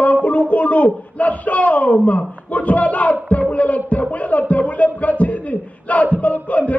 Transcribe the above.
kaNkulunkulu lahloma, kuthiwa ladabula ladabula ladabula emkhathini, lathi maliqonde.